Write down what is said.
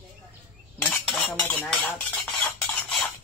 ណាដឹងថាមកពីណាអត់?